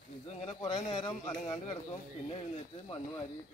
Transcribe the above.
ഇതിങ്ങനെ കുറേ നേരം അനങ്ങാണ്ട് കിടക്കും, പിന്നെ എഴുന്നേറ്റ് മണ്ണ് വാരി.